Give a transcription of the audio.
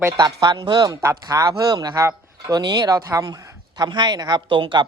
ไปตัดฟันเพิ่ม ตัดขาเพิ่มนะครับ ตัวนี้เราทำให้นะครับตรงกับ